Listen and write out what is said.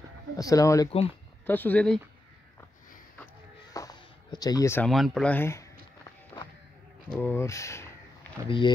अस्सलाम वालेकुम। تاسو ځای دی؟ अच्छा, ये सामान पड़ा है और अभी ये।